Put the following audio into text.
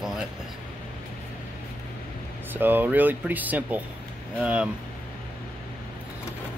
On it. So really pretty simple.